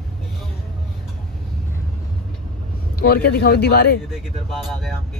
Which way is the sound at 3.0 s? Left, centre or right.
Left.